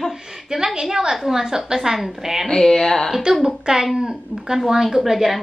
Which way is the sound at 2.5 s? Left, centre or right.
Centre.